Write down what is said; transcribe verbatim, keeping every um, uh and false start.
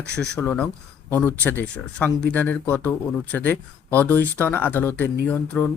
একশো ষোলো নং অনুচ্ছেদে। সংবিধানের কত অনুচ্ছেদে অধস্তন আদালতের নিয়ন্ত্রণ?